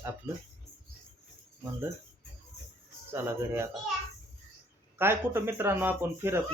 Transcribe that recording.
आपलं म्हणलं चला घरी आता. काय कुठं मित्रांनो आपण फिरत.